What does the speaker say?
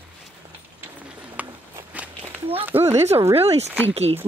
Ooh, these are really stinky.